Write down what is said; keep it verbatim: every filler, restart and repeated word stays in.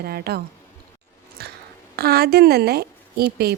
കേട്ടോ. ആദ്യം തന്നെ ഈ പേപ്പർ.